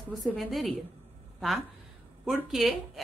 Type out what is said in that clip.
Que você venderia, tá? Porque